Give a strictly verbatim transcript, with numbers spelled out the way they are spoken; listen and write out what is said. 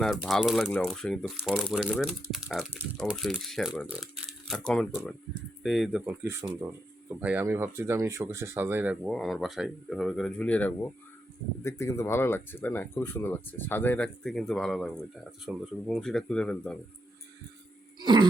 আর ভালো লাগলে অবশ্যই কিন্তু ফলো করে নেবেন, আর অবশ্যই শেয়ার করে দেবেন, আর কমেন্ট করবেন। তো এই দেখুন কি সুন্দর। তো ভাই আমি ভাবছি যে আমি শোকেসে সাজাই রাখবো আমার বাসায়, এভাবে করে ঝুলিয়ে রাখবো। দেখতে কিন্তু ভালো লাগছে, তাই না? খুব সুন্দর লাগছে, সাজাই রাখতে কিন্তু ভালো লাগবে। এটা এত সুন্দর, শুধু বংশীটা খুলে ফেলতে হবে।